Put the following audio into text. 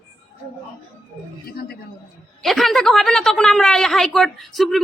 এখান থেকে হবে না, তখন আমরা এই high court, supreme.